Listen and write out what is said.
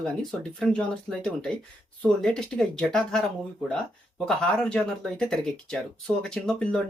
కానీ so different genres లో అయితే ఉంటాయి. సో లేటెస్ట్ గా ఈ జటాధార మూవీ కూడా ఒక హారర్ జానర్ లో అయితే తెరకెక్కించారు. సో ఒక చిన్న పిల్లోడిని